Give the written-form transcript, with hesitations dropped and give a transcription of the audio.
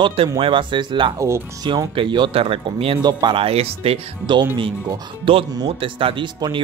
No te muevas es la opción que yo te recomiendo para este domingo. Dotmod está disponible.